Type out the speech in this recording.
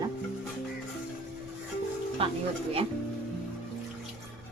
पाणी ओतूया.